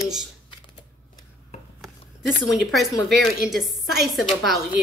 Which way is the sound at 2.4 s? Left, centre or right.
Centre.